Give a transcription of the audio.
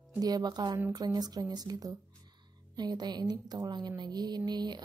Dia bakalan krenyes-krenyes gitu. Nah, kita ulangin lagi. Ini.